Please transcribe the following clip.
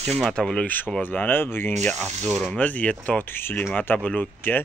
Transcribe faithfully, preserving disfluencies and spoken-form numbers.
Kim motoblok ishqibozlari, bugungi obzorimiz yetti ot kuchli motoblokka.